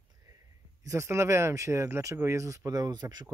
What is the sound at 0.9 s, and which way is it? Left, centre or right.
Speech, right.